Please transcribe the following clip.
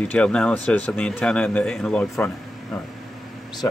Detailed analysis of the antenna and the analog front end. All right. So.